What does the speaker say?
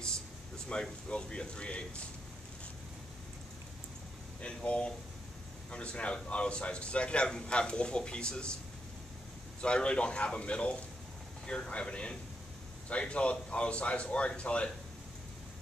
This might well be a 3/8. End hole. I'm just gonna have auto size because I could have multiple pieces. So I really don't have a middle here. I have an end. So I can tell it auto size, or I can tell it.